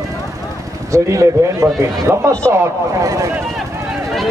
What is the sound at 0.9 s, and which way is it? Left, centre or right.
A man's voice, right.